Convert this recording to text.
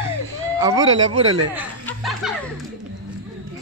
Apúrale, apúrale.